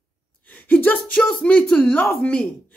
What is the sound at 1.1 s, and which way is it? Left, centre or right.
Speech, centre.